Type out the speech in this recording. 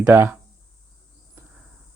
Ta.